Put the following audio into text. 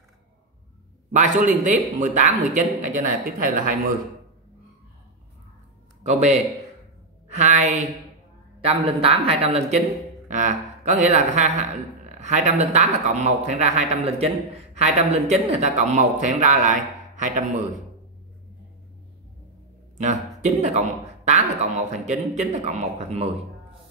Ba số liên tiếp 18, 19, ở chỗ này tiếp theo là 20. Câu B 208, 209, có nghĩa là 208 là cộng 1 thì ra 209, 209 thì ta cộng 1 thì ra lại 210. Nè, 9 là cộng 8 là cộng 1 thành 9, 9 là cộng 1 thành 10.